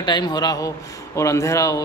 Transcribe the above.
Time हो रहा हो और अंधेरा हो।